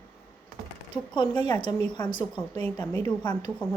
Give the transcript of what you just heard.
ทุกคนก็อยากจะมีความสุขของตัวเองแต่ไม่ดูความทุกข์ของคน